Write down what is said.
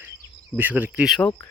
বিশেষ করে কৃষক।